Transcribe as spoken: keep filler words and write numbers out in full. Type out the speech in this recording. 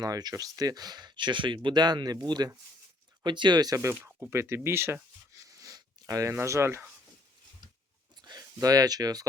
Знаю, чи всти, чи щось буде, не буде. Хотілося б купити більше, але, на жаль, до речі,.